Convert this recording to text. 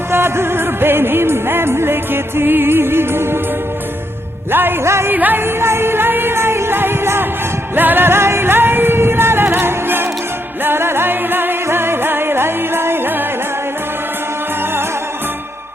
Dadır benim memleketim. Lay lay lay lay lay lay lay la la la lay lay la la lay la la la lay lay lay lay lay lay lay lay.